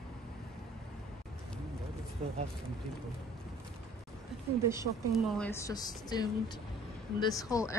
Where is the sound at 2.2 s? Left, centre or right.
Centre.